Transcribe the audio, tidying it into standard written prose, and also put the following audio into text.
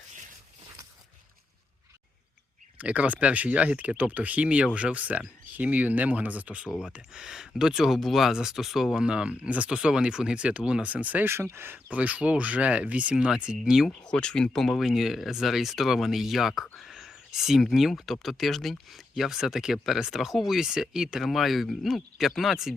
Якраз перші ягідки, тобто хімія вже все. Хімію не можна застосовувати. До цього була застосований фунгіцид Luna Sensation. Пройшло вже 18 днів, хоч він по малині зареєстрований як 7 днів, тобто тиждень. Я все-таки перестраховуюся і тримаю, ну, 15.